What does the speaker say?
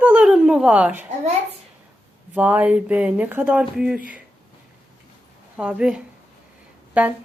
Arabaların mı var? Evet. Vay be, ne kadar büyük. Abi ben.